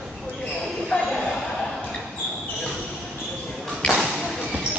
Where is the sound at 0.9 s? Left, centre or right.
Left.